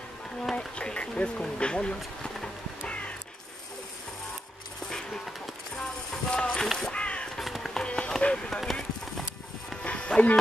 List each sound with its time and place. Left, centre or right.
0.4 s speech: centre
4.9 s music: centre
6.3 s music: left
6.6 s crow: centre
6.9 s crow: left
7.3 s music: centre
7.8 s run: centre
8.5 s clip-clop: centre
9.8 s music: left